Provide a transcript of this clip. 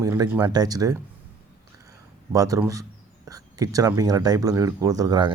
இரண்டுக்குமே attach bathrooms, kitchen அப்படிங்கிற டைப்பில் இந்த வீடு கொடுத்துருக்குறாங்க.